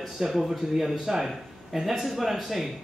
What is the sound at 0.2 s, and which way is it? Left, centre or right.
Speech, centre.